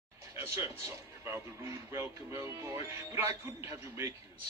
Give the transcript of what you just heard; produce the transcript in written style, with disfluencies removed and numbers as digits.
So sorry about the rude welcome, old boy, but I couldn't have you making a